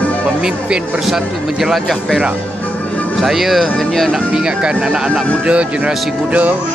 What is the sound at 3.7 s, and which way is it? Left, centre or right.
Speech, centre.